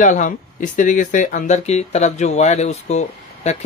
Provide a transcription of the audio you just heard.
फिलहाल हम इस तरीके से अंदर की तरफ जो वायर है उसको रखें।